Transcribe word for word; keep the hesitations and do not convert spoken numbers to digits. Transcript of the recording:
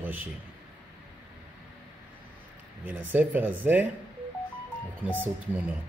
ולספר הזה הוכנסו תמונות.